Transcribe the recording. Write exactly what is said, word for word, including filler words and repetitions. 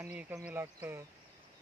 पाणी कमी लागतं.